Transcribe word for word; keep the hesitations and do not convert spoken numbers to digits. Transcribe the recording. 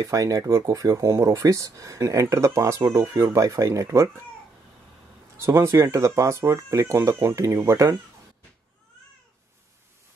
Wi-Fi network of your home or office and enter the password of your Wi-Fi network. So once you enter the password, click on the continue button.